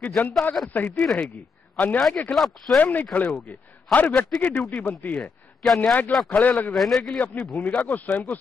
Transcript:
कि जनता अगर सहती रहेगी, अन्याय के खिलाफ स्वयं नहीं खड़े होगे, हर व्यक्ति की ड्यूटी बनती है कि अन्याय के खिलाफ खड़े रहने के लिए अपनी भूमिका को स्वयं को।